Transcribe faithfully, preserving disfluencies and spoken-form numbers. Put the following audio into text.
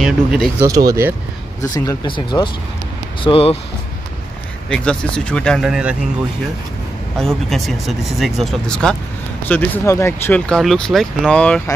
You do get exhaust over there. It's a single piece exhaust. So the exhaust is situated underneath, I think, over here. I hope you can see. So this is the exhaust of this car. So this is how the actual car looks like. Now.